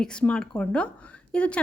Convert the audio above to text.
Mix ಮಾಡಿಕೊಂಡು ಇದು.